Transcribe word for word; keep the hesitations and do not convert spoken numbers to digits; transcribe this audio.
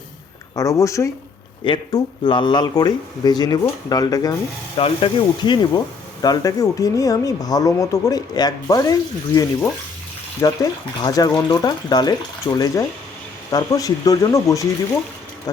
আর অবশ্যই একটু লাল লাল করেই ভেজে নেব ডালটাকে। আমি ডালটাকে উঠিয়ে নিব। ডালটাকে উঠিয়ে নিয়ে আমি ভালো মতো করে একবারে ধুয়ে নিব, যাতে ভাজা গন্ধটা ডালের চলে যায়। তারপর সিদ্ধর জন্য বসিয়ে দিব।